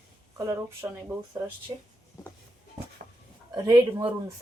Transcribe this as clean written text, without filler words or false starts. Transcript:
Colour option A બહુ સરસ છે, રેડ મરૂન.